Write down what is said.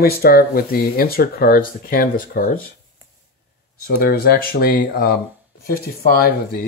We start with the insert cards, the canvas cards. So there's actually 55 of these.